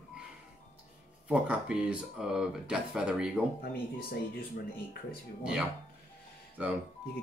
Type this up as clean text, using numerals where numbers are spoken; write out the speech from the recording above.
4 copies of Deathfeather Eagle. I mean, you could say you just run 8 crits if you want. Yeah. So you could